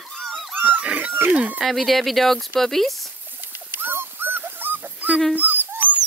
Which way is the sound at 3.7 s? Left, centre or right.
Right.